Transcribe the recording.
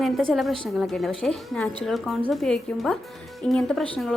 അങ്ങനത്തെ ചില പ്രശ്നങ്ങളൊക്കെ ഉണ്ട്. പക്ഷേ നാച്ചുറൽ കോൺസ് ഉപയോഗിക്കുമ്പോൾ ഇങ്ങനത്തെ പ്രശ്നങ്ങൾ.